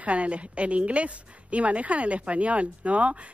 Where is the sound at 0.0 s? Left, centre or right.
Right.